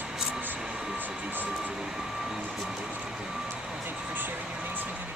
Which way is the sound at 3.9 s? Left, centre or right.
Right.